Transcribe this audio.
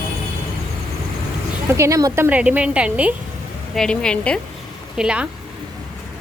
ఓకేనా? మొత్తం రెడీమేడ్ అండి, రెడీమేడ్ ఇలా.